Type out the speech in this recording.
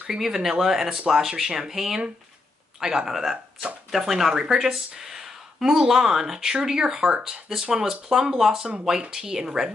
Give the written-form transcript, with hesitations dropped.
Creamy vanilla and a splash of champagne. I got none of that, so definitely not a repurchase. Mulan, True to Your Heart. This one was plum blossom, white tea, and red.